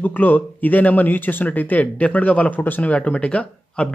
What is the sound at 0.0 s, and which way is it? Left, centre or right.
Speech, left.